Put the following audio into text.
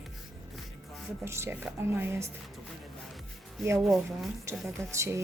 Zobaczcie, jaka ona jest jałowa. Trzeba dać się jej.